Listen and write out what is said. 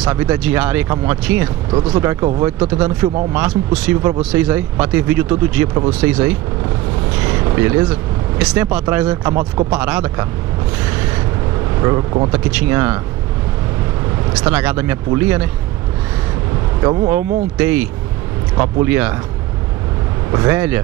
Essa vida diária aí com a motinha. Todos os lugares que eu vou, eu tô tentando filmar o máximo possível pra vocês aí, pra ter vídeo todo dia pra vocês aí. Beleza? Esse tempo atrás a moto ficou parada, cara, por conta que tinha estragado a minha polia, né? Eu montei com a polia velha.